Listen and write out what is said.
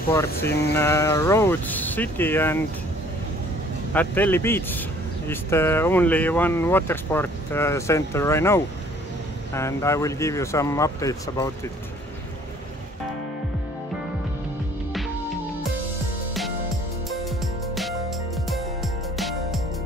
Sports in Rhodes City and at Elli Beach is the only one water sport center I know, and I will give you some updates about it.